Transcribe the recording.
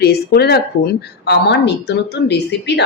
Press করে রাখুন আমার নিত্য নতুন রেসিপির।